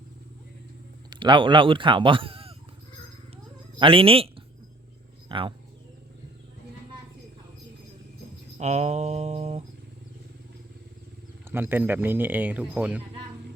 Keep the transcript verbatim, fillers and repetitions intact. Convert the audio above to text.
เราเราอึดข่าวบ่ อาลีนี้ เอา อ๋อ มันเป็นแบบนี้นี่เองทุกคน